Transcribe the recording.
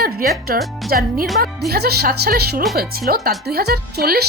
reactor, যার নির্মাণ 2007 সালে শুরু হয়েছিল, তা 2040